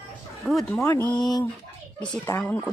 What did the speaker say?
Good morning! Bisitahon ko.